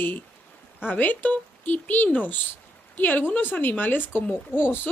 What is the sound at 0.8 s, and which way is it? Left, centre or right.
A woman's voice, left.